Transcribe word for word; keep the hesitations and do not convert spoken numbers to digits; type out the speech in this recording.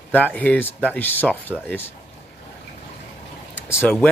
That is, that is soft, that is. So when